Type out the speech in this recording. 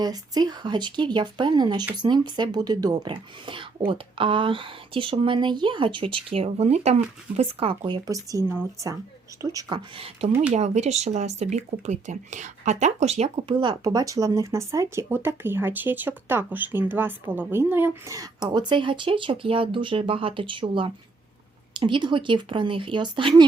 З цих гачків я впевнена, що з ним все буде добре. От, а ті, що в мене є гачочки, вони там вискакує постійно оця штучка, тому я вирішила собі купити. А також я купила, побачила в них на сайті отакий гачечок, також він 2,5. Оцей гачечок я дуже багато чула відгуків про них, і останній